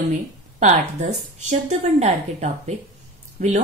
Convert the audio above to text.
में पाठ 10 शब्द भंडार के टॉपिक विलोम।